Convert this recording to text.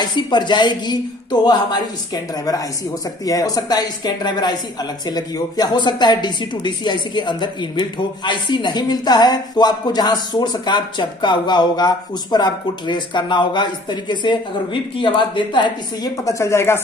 IC पर जाएगी तो वह हमारी scan driver IC हो सकती है। हो सकता है scan driver IC अलग से लगी हो, या हो सकता है DC to DC IC के अंदर इनबिल्ट हो। आईसी नहीं मिलता है तो आपको जहां सोर्स का चपका हुआ होगा उस पर आपको ट्रेस करना होगा इस तरीके से। अगर विप की आवाज देता है तो इससे ये पता चल जाएगा।